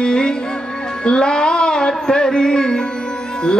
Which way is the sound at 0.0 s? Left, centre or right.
Centre.